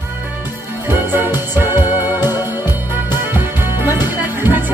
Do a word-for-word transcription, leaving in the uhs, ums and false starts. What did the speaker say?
고맙습니다.